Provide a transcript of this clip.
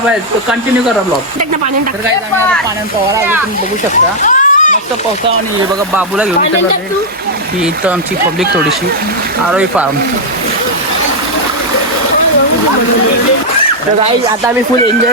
Continue करा blog. तर काही आम्ही आता पाण्यात पवायला आलो, तुम्ही बघू शकता मस्त पावसा. आणि हे बघा, बाबूला घेऊन इथं जाते. ही इथं आमची पब्लिक थोडीशी, आरोही फार्म. तर गाईज, आता आम्ही फुल एन्जॉय.